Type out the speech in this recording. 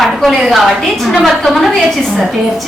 పట్టుకోలేదు కాబట్టి చిన్న బతుకమ్మను పేర్చిస్తారు. పేర్చి.